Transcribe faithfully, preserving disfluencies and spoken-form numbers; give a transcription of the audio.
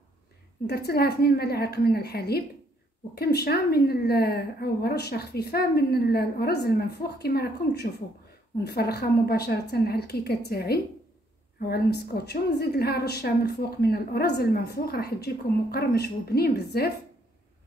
درت لها اثنين ملاعق من الحليب وكمشه من أو رشه خفيفة من الأرز المنفوخ كما راكم تشوفوا، ونفرخها مباشرة على الكيكه تاعي أو على المسكوتشو، ونزيد لها رشه من الفوق من الأرز المنفوخ، راح تجيكم مقرمش وبنين بزاف.